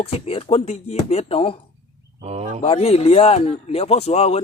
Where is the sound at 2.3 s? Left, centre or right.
Right.